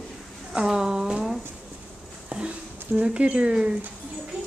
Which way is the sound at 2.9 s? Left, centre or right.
Right.